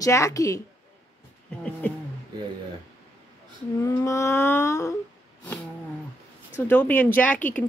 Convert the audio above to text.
Jackie. Yeah. Ma. So Dobie and Jackie can